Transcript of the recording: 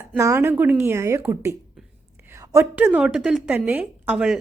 നാണം കുണുങ്ങിയായ കുട്ടി. ഒറ്റ നോട്ടത്തിൽ തന്നെ അവൾ